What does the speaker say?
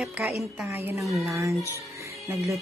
Kain tayo ng lunch. Nagluto.